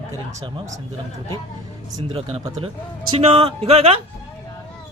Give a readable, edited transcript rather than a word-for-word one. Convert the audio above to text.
అలంకరించాము సింధూరంతో, సింధూర గణపతులు. చిన్న ఇగో ఇగో.